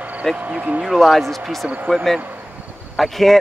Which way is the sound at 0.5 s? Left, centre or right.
Right.